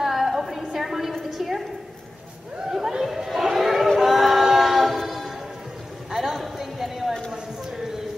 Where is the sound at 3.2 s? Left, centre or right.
Centre.